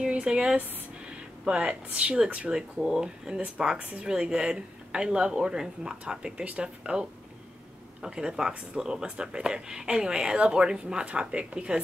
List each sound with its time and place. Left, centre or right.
0.0 s speech: centre
2.5 s speech: centre